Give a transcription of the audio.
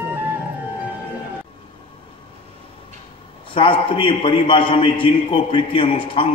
शास्त्रीय परिभाषा में जिनको प्रीति अनुष्ठान।